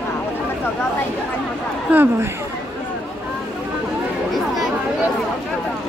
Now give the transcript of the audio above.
Oh boy.